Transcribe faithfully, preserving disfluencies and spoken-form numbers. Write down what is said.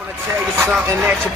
Tell you something that you.